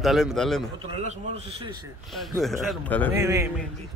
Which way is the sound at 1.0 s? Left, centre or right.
Right.